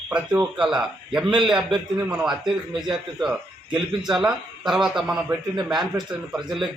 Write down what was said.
ప్రతి ఒక్క ఎమ్మెల్యే అభ్యర్థిని మనం అత్యధిక మెజార్టీతో గెలిపించాలా. తర్వాత మనం పెట్టిన మేనిఫెస్టోని ప్రజల్లోకి.